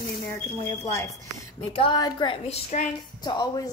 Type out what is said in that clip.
The American way of life. May God grant me strength to always.